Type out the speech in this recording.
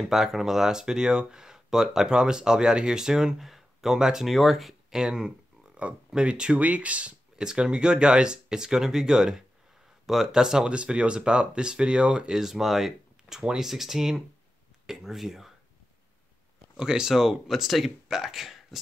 Background in my last video, but I promise I'll be out of here soon. Going back to New York in maybe 2 weeks. It's gonna be good, guys. It's gonna be good. But that's not what this video is about. This video is my 2016 in review. Okay, so let's take it back.